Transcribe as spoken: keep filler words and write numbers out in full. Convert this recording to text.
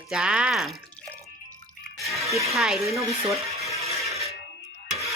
จ้า ปิดท้ายด้วยนมสด